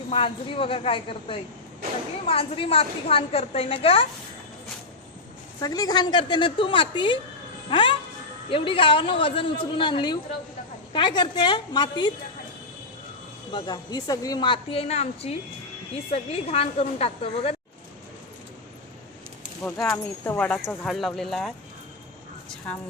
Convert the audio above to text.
मांजरी बघा काय करतय. सगळी मांजरी माती घाण करतय ना ग? सगळी घाण करते ना तू माती? हा, एवढी गावानं वजन उचलून आणली, काय करते मातीत? बघा, ही सगळी माती आहे ना आमची, ही सगळी घाण करून टाकतं. बघा बघा, आम्ही इथं वडाचं झाड लावलेलं आहे छान.